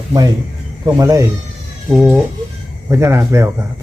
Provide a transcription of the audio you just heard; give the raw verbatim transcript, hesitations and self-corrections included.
ไม้พวงมาลัยปู่พญานาคแล้วก็